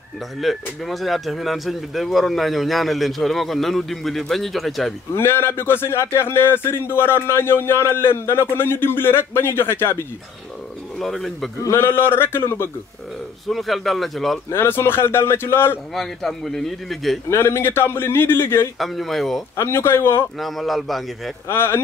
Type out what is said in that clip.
Ndax léegi bi ma sëñ Ateex mi naan sëñ bi da waroon naa ñëw ñaanal leen soo dama ko nanu dimbali ba ñuy joxe caabi. Nee na bi ko sëñ Ateex ne sëriñ bi waroon naa ñëw ñaanal leen, dana ko nañu dimbali rek ba ñuy joxe caabi ji. Loolu rek lañ bëgg. Nee na loolu rek la ñu bëgg. Sunu xel dal na ci lool. Nee na sunu xel dal na ci lool. Ndax maa ngi tàmbali nii di liggéey. Nee na mi ngi tàmbali nii di liggéey. Am ñu may woo. Am ñu koy woo. Naa ma lal baa ngi fekk. Ah.